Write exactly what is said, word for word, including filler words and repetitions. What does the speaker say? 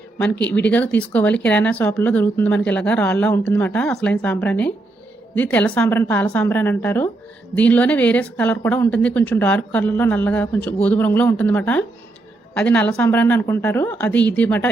మనకి విడిగా తీసుకోవాలి. కిరాణా షాపుల్లో దొరుకుతుంది మనకి. ఇలాగా రాళ్ళ ఉంటుందన్నమాట అసలైన సాంబ్రాణి. ఇది తెల్ల సాంబ్రాణి, పాల సాంబ్రాణి అంటారు. దీనిలోనే వేరే కలర్ కూడా ఉంటుంది. కొంచెం డార్క్ కలర్లో, నల్లగా కొంచెం గోధుమ రంగులో ఉంటుందన్నమాట. అది నల్ల సాంబ్రాణి అనుకుంటారు. అది ఇది అన్నమాట.